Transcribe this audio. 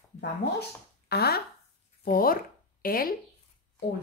Vamos a por el último.